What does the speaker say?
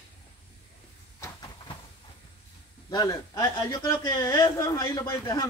Dale, yo creo que eso ahí lo vais dejando.